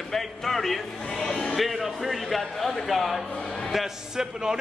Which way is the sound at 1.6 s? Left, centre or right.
Centre.